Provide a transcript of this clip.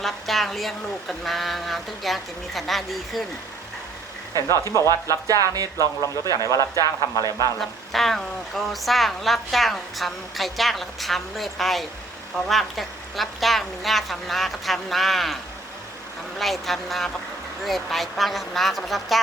รับจ้างเลี้ยงลูกกันมางานทุกอย่างจะมีฐานะดีขึ้น เห็นบอกที่บอกว่ารับจ้างนี่ลองยกตัวอย่างหน่อยว่ารับจ้างทำอะไรบ้าง รับจ้างก่อสร้างรับจ้างทำใครจ้างแล้วก็ทำเรื่อยไปเพราะว่าจะรับจ้างมีหน้าทำนาก็ทำนา ทำไร่ทำนาเรื่อยไปบ้างจะทำนาก็ไปรับจ้าง